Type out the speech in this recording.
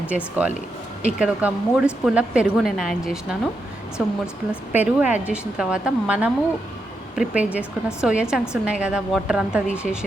చేసుకోవాలి. ఇక్కడ ఒక 3 స్పూన్ల పెరుగు నేను యాడ్ చేసినాను. సో 3 స్పూన్ల పెరుగు యాడ్ చేసిన తర్వాత మనము ప్రిపేర్ చేసుకున్న సోయా చంక్స్ ఉన్నాయి కదా, వాటర్ అంతా తీసేసి.